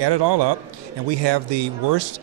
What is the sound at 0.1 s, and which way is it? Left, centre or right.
Speech, right.